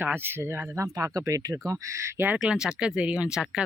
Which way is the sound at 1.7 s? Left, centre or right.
Right.